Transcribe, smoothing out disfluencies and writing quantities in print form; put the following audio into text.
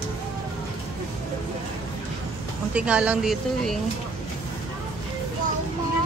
Unti nga lang dito eh.